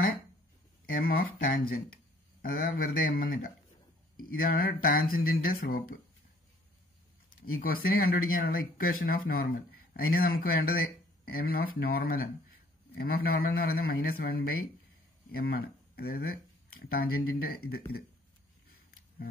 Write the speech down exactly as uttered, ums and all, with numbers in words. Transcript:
M of tangent, അത് വെറുതെ M എന്നിടാം. ഇതാണ് ടാൻജന്റിന്റെ സ്ലോപ്പ്. ഈ ക്വസ്റ്റ്യന് കണ്ടുപിടിക്കാനുള്ള equation of normal, അതിന് നമുക്ക് വേണ്ടത് M of normal ആണ്. M of normal എന്ന് പറയുന്നത് minus one by M ആണ്, അതായത് ടാൻജന്റിന്റെ ഇത് ഇത്.